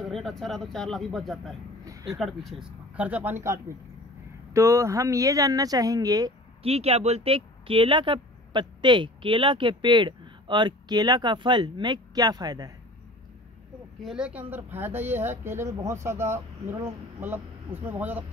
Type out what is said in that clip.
Rate अच्छा रहा तो 4 लाख ही बच जाता है एकड़ पीछे, इसका खर्चा पानी काट पीट। तो हम ये जानना चाहेंगे कि क्या बोलते केला का पत्ते, केला के पेड़ और केला का फल में क्या फ़ायदा है? तो केले के अंदर फ़ायदा ये है, केले में बहुत ज़्यादा मिनरल, मतलब उसमें बहुत ज़्यादा।